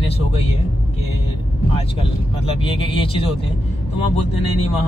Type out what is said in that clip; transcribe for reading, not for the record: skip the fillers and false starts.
हो गई है कि आजकल मतलब ये कि ये चीज़ें होते हैं, तो वहाँ बोलते हैं नहीं नहीं वहाँ।